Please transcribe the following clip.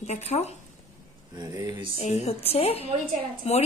দেখাও। এই হচ্ছে।